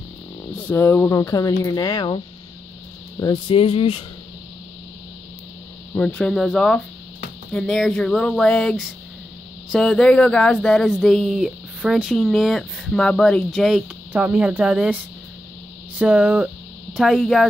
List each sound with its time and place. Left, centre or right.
0.6 s speech: centre
5.9 s speech: centre